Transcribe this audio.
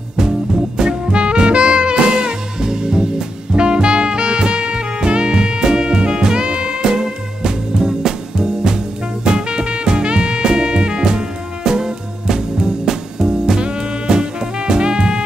(no speech)